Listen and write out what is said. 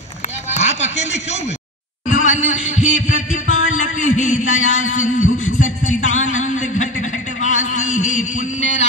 आप अकेले क्यों गए? हे प्रतिपालक, हे दया सिंधु, सच्चिदानंद घट घट वासी, हे पुण्य।